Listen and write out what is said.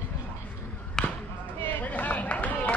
Way to hang.